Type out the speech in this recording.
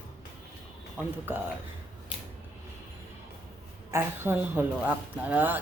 অন্ধকার। এখন হলো আপনারা।